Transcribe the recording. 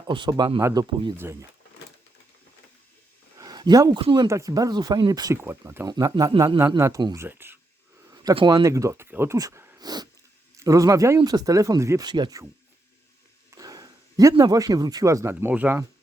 Osoba ma do powiedzenia. Ja uknułem taki bardzo fajny przykład na tą rzecz. Taką anegdotkę. Otóż rozmawiają przez telefon dwie przyjaciółki. Jedna właśnie wróciła z nadmorza.